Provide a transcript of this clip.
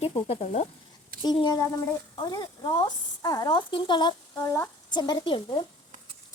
പൂക്കത്തുള്ളൂ. പിന്നെ അതാ നമ്മുടെ ഒരു rose skin colour ഉള്ള ചെമ്പരത്തിയുണ്ട്.